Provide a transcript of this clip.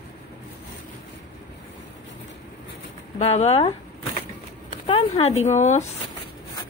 Baba, come Hadimos.